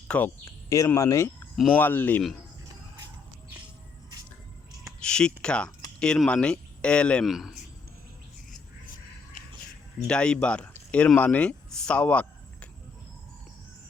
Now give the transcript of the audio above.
শিক্ষক এর মানে মোয়াল্লিম। শিক্ষা এর মানে এলেম। ড্রাইভার এর মানে সাওয়াক।